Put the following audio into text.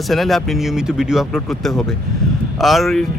চ্যানেলে আপনি নিয়মিত ভিডিও আপলোড করতে হবে। আর